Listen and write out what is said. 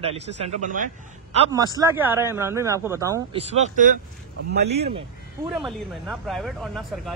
Dialysis centre बनवाएं। अब मसला क्या आ रहा है इमरान भाई, मैं आपको बताऊं, इस वक्त मलीर में, पूरे मलीर में ना प्राइवेट और ना सरकारी।